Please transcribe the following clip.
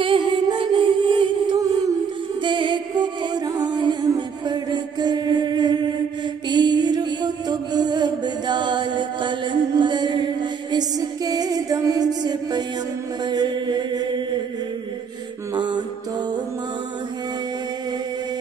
कहना नहीं तुम देखो कुरान में पढ़कर, पीर कुतुब अब्दाल कलंदर इसके दम से पैगंबर। माँ तो माँ है।